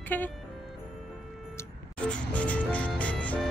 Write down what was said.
Okay.